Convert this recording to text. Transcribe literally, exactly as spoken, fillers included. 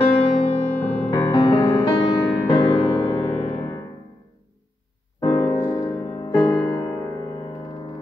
(no speech)